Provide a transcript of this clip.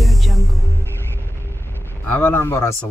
Avvalambor.